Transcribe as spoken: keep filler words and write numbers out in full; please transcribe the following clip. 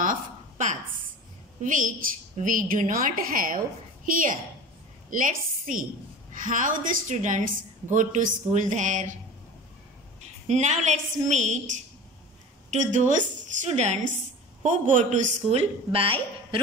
Of paths which we do not have here. Let's see how the students go to school there. Now let's meet to those students who go to school by.